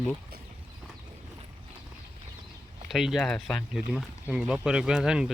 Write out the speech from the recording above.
થઈ જાય સાંજ સુધીમાં, કેમ કે બપોરે ભેં થાય ને.